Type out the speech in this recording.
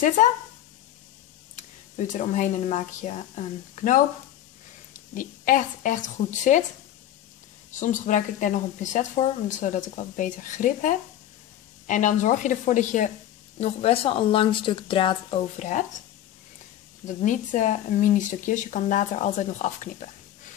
Zitten. Doe het eromheen en dan maak je een knoop die echt, echt goed zit. Soms gebruik ik daar nog een pincet voor, zodat ik wat beter grip heb. En dan zorg je ervoor dat je nog best wel een lang stuk draad over hebt. Dat niet een mini stukje is, je kan later altijd nog afknippen.